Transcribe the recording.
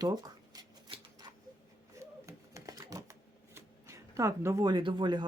Так, доволі.